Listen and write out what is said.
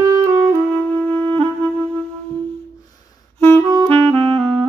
(no speech)